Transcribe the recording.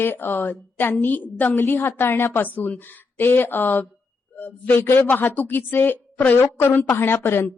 त्यांनी दंगली हाताळण्यापासून ते वेगळे वाहतुकीचे प्रयोग करून पाहण्यापर्यंत.